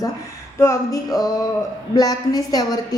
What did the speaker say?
तो अगदी ब्लॅकनेस त्यावरती.